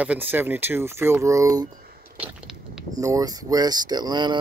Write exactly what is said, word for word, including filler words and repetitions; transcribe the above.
Eleven seventy-two Field Road, Northwest Atlanta.